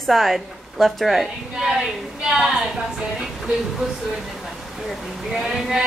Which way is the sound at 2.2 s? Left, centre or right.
Centre.